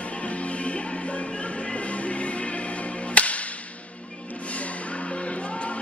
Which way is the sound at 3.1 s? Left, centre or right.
Left.